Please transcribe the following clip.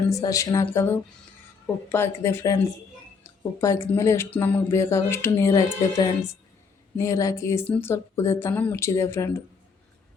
ಅರಿಶಿಣ ಹಾಕೋದು, ಉಪ್ಪು ಹಾಕಿದೆ ಫ್ರೆಂಡ್ಸ್. ಉಪ್ಪು ಹಾಕಿದ್ಮೇಲೆ ಎಷ್ಟು ನಮಗೆ ಬೇಕಾಗೋಷ್ಟು ನೀರು ಹಾಕಿದೆ ಫ್ರೆಂಡ್ಸ್. ನೀರು ಹಾಕಿ ಸ್ವಲ್ಪ ಕುದಿಯೋ ತನಕ ಮುಚ್ಚಿದೆ ಫ್ರೆಂಡ್.